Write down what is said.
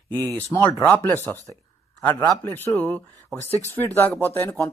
ఈ small droplets వస్తాయి. ఆ డ్రాప్లెట్స్ ఒక 6 ఫీట్ దాకా పోతాయని కొంత.